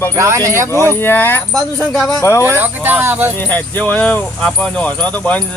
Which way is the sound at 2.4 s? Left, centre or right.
Right.